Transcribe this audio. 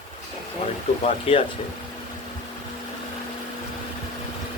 আর একটু বাকি আছে।